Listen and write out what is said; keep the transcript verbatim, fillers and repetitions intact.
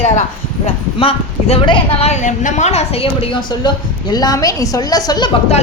அம்மா, இதை விட என்னெல்லாம் என்னம்மா நான் செய்ய முடியும் சொல்லு, எல்லாமே நீ சொல்ல சொல்ல பக்தாள்.